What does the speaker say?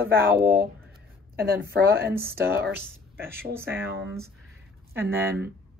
Vowel, and then fr and st are special sounds. And then